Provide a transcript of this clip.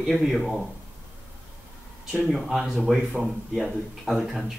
Wherever you are, turn your eyes away from the other country.